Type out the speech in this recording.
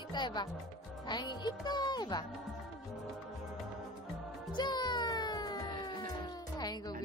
있다 해봐. 다행히 있다 해봐. 짠! 다행히.